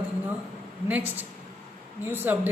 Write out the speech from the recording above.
பார்த்தீங்கன்னா next news update.